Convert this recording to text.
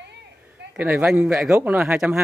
Cái này vanh vẹ gốc nó là 220.